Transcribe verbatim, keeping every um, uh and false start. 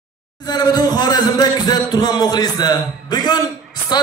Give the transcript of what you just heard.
Bizlarni butun Xorazmda kuzatib turgan muxlislar. Bugun.